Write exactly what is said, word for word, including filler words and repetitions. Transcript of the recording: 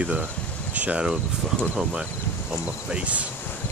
The shadow of the phone on my on my face.